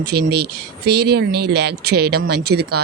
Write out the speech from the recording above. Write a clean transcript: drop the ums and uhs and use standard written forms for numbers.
సీరియల్ని lag చేయడం మంచిది కాదు.